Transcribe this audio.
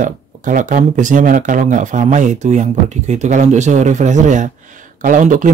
Kalau kami biasanya merek kalau nggak Fama yaitu yang Prodigo itu. Kalau untuk CO refresher ya. Kalau untuk clean.